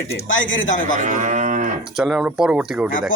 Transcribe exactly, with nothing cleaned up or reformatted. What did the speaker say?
পাইকারি দামে পাবে গরু। চলেন আমরা পরবর্তী গরুটি দেখ।